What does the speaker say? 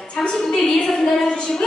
잠시 무대 위에서 기다려주시고요.